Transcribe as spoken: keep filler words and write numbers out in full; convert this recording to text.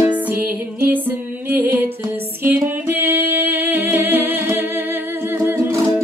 Сен есіме түскенде.